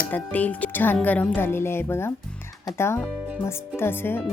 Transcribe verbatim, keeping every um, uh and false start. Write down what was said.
आता तेल छान गरम झालेले आहे बघा. आता मस्त असे.